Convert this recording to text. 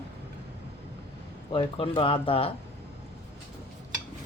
কয়েক খণ্ড আদা।